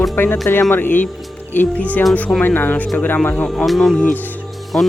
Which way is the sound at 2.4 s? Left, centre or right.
Left.